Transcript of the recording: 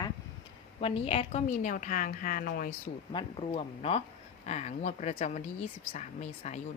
วันนี้แอดก็มีแนวทางฮานอยสูตรมัดรวมเนาะ งวดประจำวันที่ 23 เมษายน